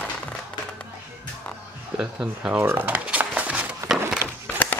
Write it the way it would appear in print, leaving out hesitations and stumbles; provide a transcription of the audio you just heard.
Death and Power.